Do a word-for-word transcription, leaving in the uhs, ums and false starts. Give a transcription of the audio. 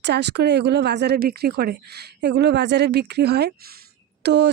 চাষ করে এগুলো বাজারে বিক্রি করে, এগুলো বাজারে বিক্রি হয়। তো।